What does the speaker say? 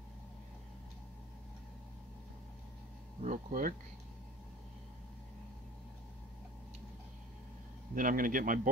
Real quick. Then I'm going to get my